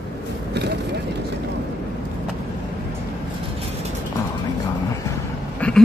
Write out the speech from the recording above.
Oh my god.